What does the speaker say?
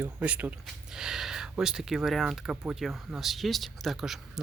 Ось тут. Ось такий варіант капотів у нас є. Також.